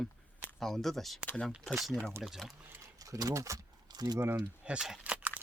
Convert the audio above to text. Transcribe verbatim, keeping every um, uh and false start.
라운드 더신, 그냥 더신이라고 그러죠. 그리고 이거는 회색.